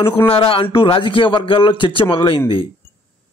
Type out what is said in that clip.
అనుకున్నారా అంటూ రాజకీయ వర్గాల్లో చర్చ మొదలైంది.